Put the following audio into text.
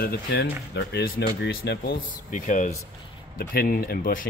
Of the pin, there is no grease nipples because the pin and bushing.